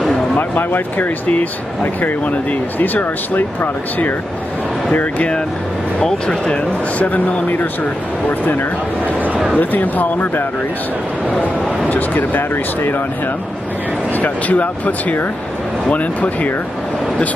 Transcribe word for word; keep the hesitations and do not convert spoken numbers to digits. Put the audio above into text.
You know, my, my wife carries these, I carry one of these. These are our slate products here. They're again ultra thin, seven millimeters or, or thinner, lithium polymer batteries. Just get a battery state on him. He's got two outputs here, one input here. This